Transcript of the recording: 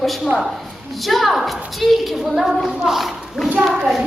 Кошмар. Як тільки вона могла? Моя.